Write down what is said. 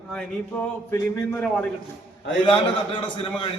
ഇനിയിപ്പോ ഫിലിമിൽ നിന്നൊരു അവാർഡ് കിട്ടും. ഗുലാന്റെ തട്ടുകട സിനിമ കഴിഞ്ഞ.